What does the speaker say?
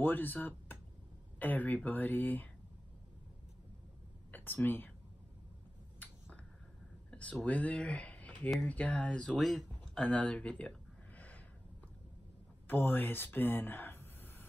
What is up, everybody? It's me. It's Wither here, guys, with another video. Boy, it's been